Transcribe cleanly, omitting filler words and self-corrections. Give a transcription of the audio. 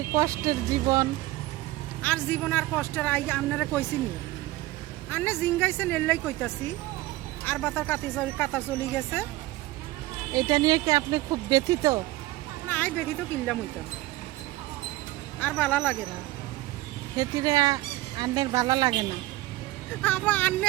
কষ্টের জীবন। আর জীবন আর কষ্টের আই আপনারা কইছি নি, আন্নে জিঙ্গাইছেন এল্লাই কইতাছি। আর বাতার কাতা চলি গেছে। এটা নিয়ে কি আপনি খুব ব্যথিত? না, আই ব্যথিত কিনলাম হইতাম, আর বালা লাগে না। খেতিরে আন্নের ভালো লাগে না। আবার আন্নে।